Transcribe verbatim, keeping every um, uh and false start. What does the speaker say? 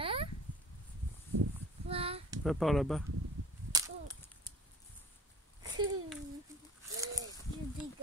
Quoi? Va par là-bas. Oh. Je déconne.